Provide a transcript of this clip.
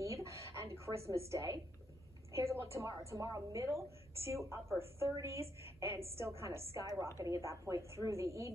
Eve and Christmas Day. Here's a look tomorrow. Tomorrow, middle to upper 30s and still kind of skyrocketing at that point through the evening.